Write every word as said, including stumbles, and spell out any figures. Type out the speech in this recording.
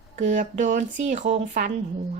เกือบโดนซี่โครงฟันหัว